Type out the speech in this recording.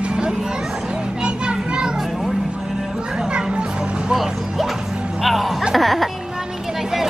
I came running and I said,